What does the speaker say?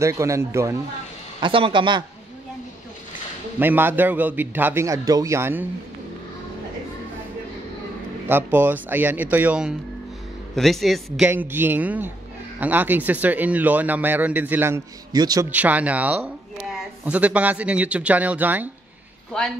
Ko nandun. Asa man ka, ma? My mother will be having a doyan. Tapos, ayan, ito yung, this is Gengging, ang aking sister-in-law na mayroon din silang YouTube channel. Yes. Ang sa ito pangasin yung YouTube channel, Jai? Kuan.